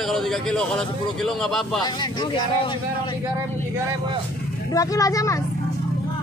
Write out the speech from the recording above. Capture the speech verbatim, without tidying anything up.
Kalau tiga kilo, kalau sepuluh kilo nggak apa-apa. Tiga ribu, tiga ribu, tiga ribu. Dua kilo aja, Mas.